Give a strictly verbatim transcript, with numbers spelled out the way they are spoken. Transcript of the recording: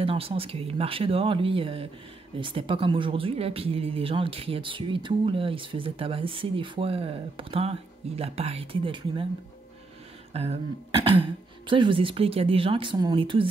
Dans le sens qu'il marchait dehors, lui, euh, c'était pas comme aujourd'hui, là, puis les gens le criaient dessus et tout, là, il se faisait tabasser des fois, euh, pourtant, il a pas arrêté d'être lui-même. Euh, pour ça, je vous explique, il y a des gens qui sont, on est tous.